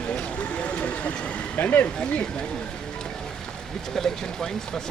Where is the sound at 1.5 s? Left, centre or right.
Left.